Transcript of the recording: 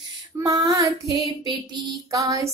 माथे पे टीका।